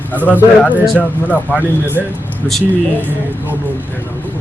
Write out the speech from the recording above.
ಅದರಂತೆ ಆದೇಶ ಆದಮೇಲೆ ಆ ಪಾಣಿ ಮೇಲೆ ಕೃಷಿ ಲೋನು ಅಂತ ಹೇಳೋರು.